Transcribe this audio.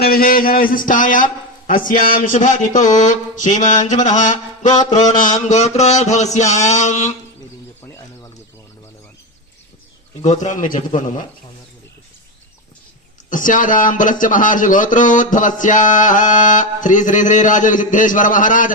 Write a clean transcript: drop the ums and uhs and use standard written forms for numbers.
విశేషణ విశిష్టాయాం అస్యాం శుభతితో శ్రీమాన్ శుభదః గోత్రోణాం గోత్రోద్భవస్యాం. మీరేం చెప్పండి, ఆయన వాళ్ళు చెప్పుకోండి, వాళ్ళ వాళ్ళు గోత్రాలు మీరు చెప్పుకోండమ్మా. అస్యాదాంబులస్య మహర్షి గోత్రోద్భవస్యాః శ్రీ శ్రీ శ్రీ రాజ సిద్ధేశ్వర మహారాజ.